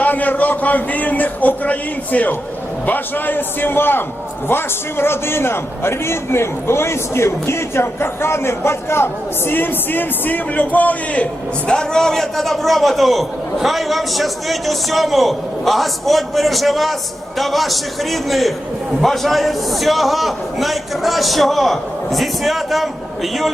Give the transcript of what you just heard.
Стане роком вільних українців. Бажаю всім вам, вашим родинам, рідним, близьким, дітям, коханим, батькам, всім, всім, всім любові, здоров'я та добробуту. Хай вам щастить усьому, а Господь береже вас та ваших рідних. Бажаю всього найкращого зі святом.